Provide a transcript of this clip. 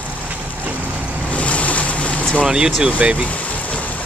It's going on YouTube, baby.